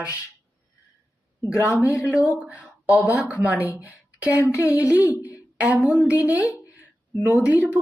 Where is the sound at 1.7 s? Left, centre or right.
Left.